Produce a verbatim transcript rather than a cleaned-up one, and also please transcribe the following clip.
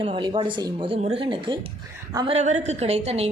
நம்ம வழிபாடு செய்யும்போது முருகனுக்கு அவரவருக்கு கிடைத்த நெய்.